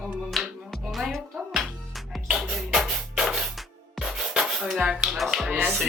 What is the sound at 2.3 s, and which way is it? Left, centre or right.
Music, centre.